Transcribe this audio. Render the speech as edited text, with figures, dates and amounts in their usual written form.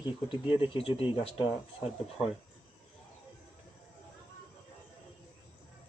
খুঁটি দিয়ে দেখি যদি গাছটা সার্ভাইভ হয়।